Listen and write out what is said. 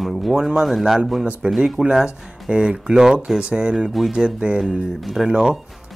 El Walkman, el álbum, las películas, el clock, que es el widget del reloj.